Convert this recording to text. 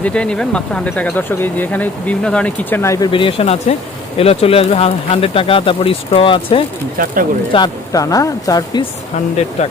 যেটাই নেবেন মাত্র 100 টাকা। দর্শক, এই যে এখানে বিভিন্ন ধরনের কিচেন নাইফের ভেরিয়েশন আছে, এগুলো চলে আসবে 100 টাকা। তারপর স্ট্র আছে। চারটা করে। চারটা না, 4 পিস 100 টাকা।